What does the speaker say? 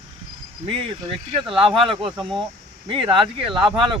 మీ వ్యక్తిగత లాభాల కోసము, మీ రాజకీయ లాభాల.